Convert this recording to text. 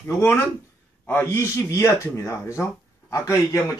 요거는 22와트입니다. 그래서 아까 얘기한 것.